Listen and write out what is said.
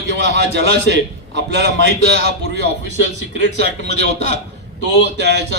किंवा हा जलाशय आपल्याला माहित आहे, हा पूर्वी official secrets act मध्ये होता, तो त्या.